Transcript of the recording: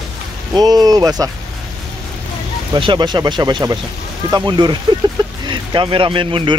Oh, basah. Basah, basah, basah, basah, basah. Kita mundur. Kameramen mundur.